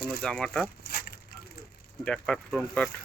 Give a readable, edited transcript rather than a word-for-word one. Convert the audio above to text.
জামাটা back part, front part.